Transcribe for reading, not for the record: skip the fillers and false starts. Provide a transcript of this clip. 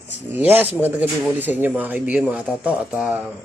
Yes, magandang gabi muli sa inyo mga kaibigan, mga toto. At